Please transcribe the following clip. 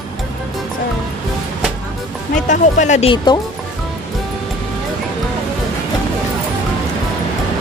May taho pala dito.